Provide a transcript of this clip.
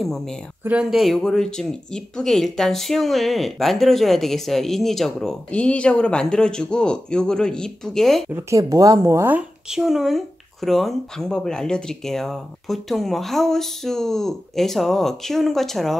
몸이에요. 그런데 요거를 좀 이쁘게 일단 수형을 만들어줘야 되겠어요. 인위적으로 만들어주고 요거를 이쁘게 이렇게 모아 모아 키우는 그런 방법을 알려드릴게요. 보통 뭐 하우스에서 키우는 것처럼.